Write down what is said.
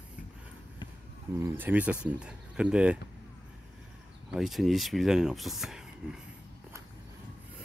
재밌었습니다. 근데 2021년에는 없었어요.